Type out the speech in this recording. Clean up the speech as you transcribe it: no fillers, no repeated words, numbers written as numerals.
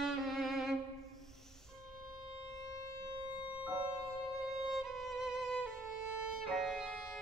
(no speech)